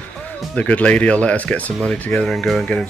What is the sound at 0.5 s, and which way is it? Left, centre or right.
Speech, left.